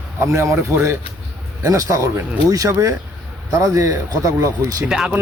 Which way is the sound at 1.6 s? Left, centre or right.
Right.